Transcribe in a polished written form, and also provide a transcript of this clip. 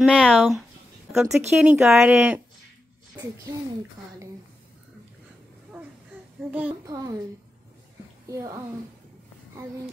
Mel. Welcome to kindergarten. To kindergarten. Poem. You're having.